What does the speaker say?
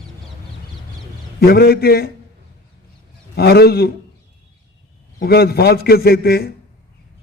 ఎవరైతే ఆ రోజు ఒక ఫాల్స్ కేసు అయితే.